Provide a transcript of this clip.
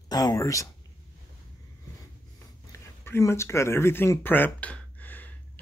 Hours. Pretty much got everything prepped.